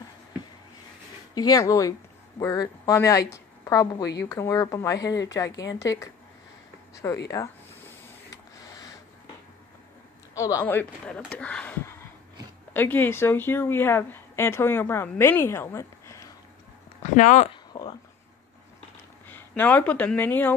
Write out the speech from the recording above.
You can't really wear it. Well, I mean, like, probably you can wear it, but my head is gigantic. So, yeah. Hold on, let me put that up there. Okay, so here we have Antonio Brown mini helmet. Now, hold on. Now I put the mini helmet.